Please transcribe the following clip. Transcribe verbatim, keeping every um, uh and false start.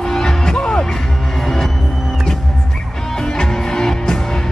Good.